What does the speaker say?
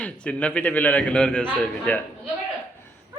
చిన్న బిడ్డ పిల్లలకి నోరు చేస్తుంది బిడ్డ.